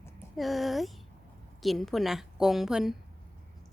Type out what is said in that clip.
เอ้ย กินพู้นน่ะ กรงเพิ่น